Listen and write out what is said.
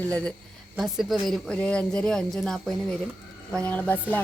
ഉള്ളത്. ബസ് ഇപ്പോൾ വരും, ഒരു 5:30 5:40 വരും. അപ്പോൾ ഞങ്ങൾ ബസ്സിലാണ്.